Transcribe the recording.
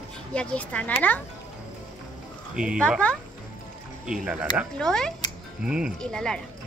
Y aquí está Nara, el Papa y la Lara, Chloe y la Lara.